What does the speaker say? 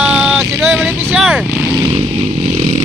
Si Doy Malipisar.